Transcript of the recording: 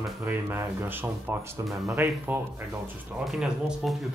Me prej me gërshon pak qëtë me mrej, po e lo qështu. Ok, njerëz, mos po t'ju.